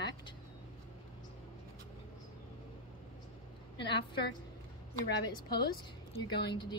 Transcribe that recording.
And after your rabbit is posed, you're going to do